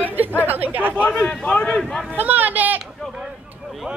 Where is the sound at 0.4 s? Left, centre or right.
Right.